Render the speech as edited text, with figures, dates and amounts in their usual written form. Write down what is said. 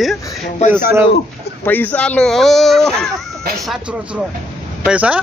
पैसा लो। पैसा लो। पैसा थोड़ा थोड़ा। पैसा।